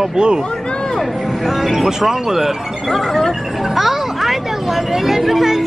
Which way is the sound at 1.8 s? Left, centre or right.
Centre.